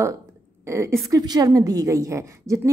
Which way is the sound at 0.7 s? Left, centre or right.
Right.